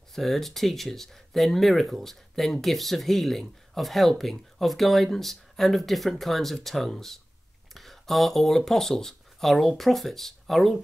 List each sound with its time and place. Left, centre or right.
0.1 s speech: centre